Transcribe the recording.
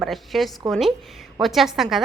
Brush చేసుకొని వచ్చేస్తాం కదా.